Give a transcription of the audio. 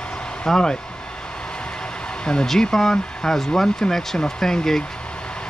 All right, and the GPON has one connection of 10 gig.